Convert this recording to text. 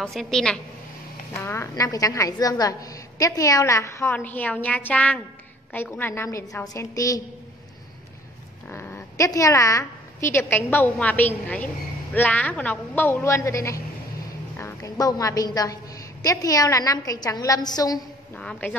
Cm này. Đó, năm cái trắng Hải Dương rồi. Tiếp theo là hòn hèo Nha Trang, cây cũng là 5 đến 6 cm. Tiếp theo là phi điệp cánh bầu Hòa Bình. Đấy, lá của nó cũng bầu luôn rồi đây này. Đó, cánh bầu Hòa Bình rồi. Tiếp theo là năm cánh trắng Lâm Sung. Đó, cái